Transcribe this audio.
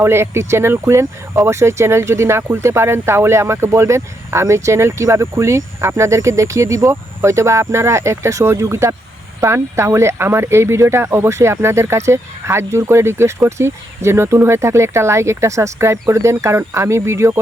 তাহলে একটি চ্যানেল খুলেন। অবশ্যই চ্যানেল যদি না খুলতে পারেন তাহলে আমাকে বলবেন, আমি চ্যানেল কিভাবে খুলি আপনাদেরকে দেখিয়ে দিব। হয়তোবা আপনারা একটা সহযোগিতা পান। তাহলে আমার এই ভিডিওটা অবশ্যই আপনাদের কাছে হাত জোর করে রিকোয়েস্ট করছি যে নতুন হয়ে থাকলে একটা লাইক, একটা সাবস্ক্রাইব করে দেন, কারণ আমি ভিডিও।